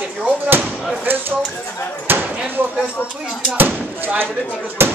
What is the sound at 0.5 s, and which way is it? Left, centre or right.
Slam, right.